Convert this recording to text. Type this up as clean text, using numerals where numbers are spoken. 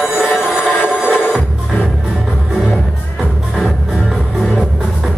(no speech)